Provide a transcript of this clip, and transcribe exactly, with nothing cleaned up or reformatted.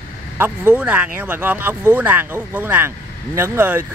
Ốc vú nàng nha bà con, ốc vú nàng, ốc vú nàng. Những người.